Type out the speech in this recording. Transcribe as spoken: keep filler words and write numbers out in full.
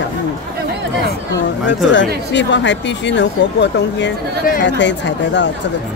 木。哦，那这个蜜蜂还必须能活过冬天，才可以采得到这个。